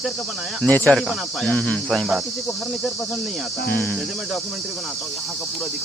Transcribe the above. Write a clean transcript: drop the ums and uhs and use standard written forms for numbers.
का बनाया, नेचर का बना पाया। सही बात। किसी को हर नेचर पसंद नहीं आता। जैसे मैं डॉक्यूमेंट्री बनाता हूँ, यहाँ का पूरा।